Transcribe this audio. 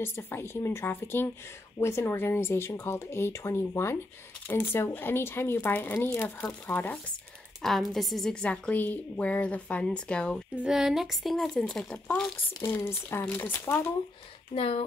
Is to fight human trafficking with an organization called A21. And so anytime you buy any of her products, this is exactly where the funds go. The next thing that's inside the box is this bottle. Now,